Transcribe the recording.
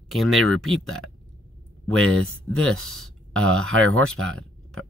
Can they repeat that with this higher horsepower?